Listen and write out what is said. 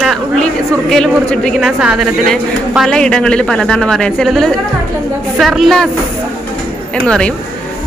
ഉള്ളി സുർക്കയിൽ മുറിച്ചിട്ടിരിക്കുന്ന സാധനത്തിന് പല ഇടങ്ങളിൽ പലതാണ് പറയുക. ചിലതിൽ സെർലാസ് എന്ന് പറയും.